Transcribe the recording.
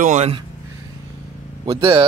Doing with this.